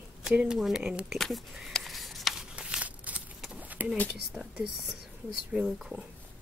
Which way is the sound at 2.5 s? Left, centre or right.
Centre.